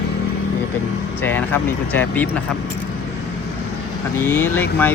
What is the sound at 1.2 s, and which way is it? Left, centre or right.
Mantra, centre.